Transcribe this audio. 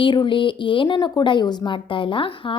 ಈರುಳ್ಳಿ ಏನನ್ನು ಕೂಡ ಯೂಸ್ ಮಾಡ್ತಾ ಇಲ್ಲ.